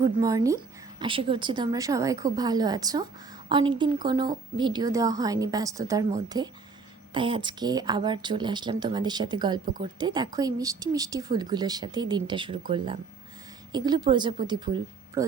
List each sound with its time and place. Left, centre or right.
0.0 s speech: centre
9.6 s a woman's voice: right
10.0 s speech: centre